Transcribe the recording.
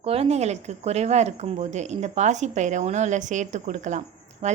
குழந்தைகளுக்கு குறைவாக இருக்கும்போது இந்த பாசிப்பயிரை உணவில் சேர்த்து கொடுக்கலாம்.